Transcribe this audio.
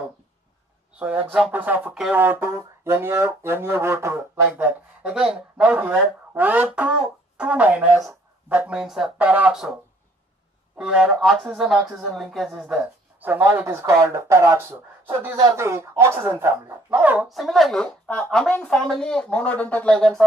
So examples of KO2, NaO2, like that. Again, now here O2 2 minus, that means a peroxo. Here oxygen oxygen linkage is there. So now it is called peroxo. So these are the oxygen family. Now similarly, amine family monodentate ligands.